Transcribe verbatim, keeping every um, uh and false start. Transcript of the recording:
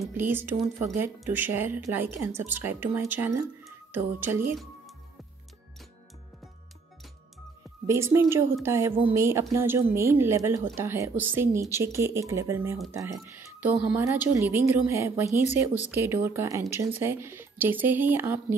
Please don't forget to share, like and subscribe to my channel. तो चलिए, basement जो होता है वो मेन अपना जो मेन लेवल होता है उससे नीचे के एक लेवल में होता है। तो हमारा जो लिविंग रूम है वहीं से उसके डोर का एंट्रेंस है। जैसे ही आप।